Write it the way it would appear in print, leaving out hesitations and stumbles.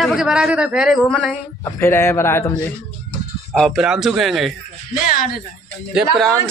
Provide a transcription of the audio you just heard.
अब की बारात तो फिर घूमना है। अब फिर आए बारात मुझे। और प्रांशु कहेंगे ये।